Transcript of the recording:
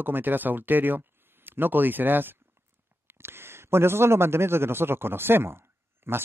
Cometerás adulterio, no codiciarás. Bueno, esos son los mandamientos que nosotros conocemos, más.